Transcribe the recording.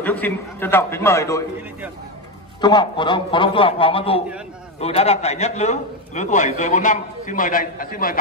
Chức xin trân trọng kính mời đội Trung học phổ thông Trung học Hoàng Văn Thụ, đội đã đạt giải nhất lứa tuổi dưới 4 năm. Xin mời.